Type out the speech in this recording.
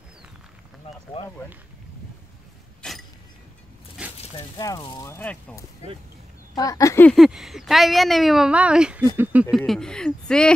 Una cuarta. Delgado, recto. Ah, ahí viene mi mamá. Sí.